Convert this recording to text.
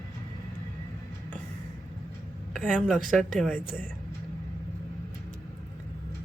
कायम लक्षात ठेवायचं आहे.